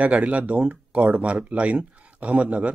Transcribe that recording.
या गाडीला दौंड कॉर्ड मार्ग लाईन, अहमदनगर.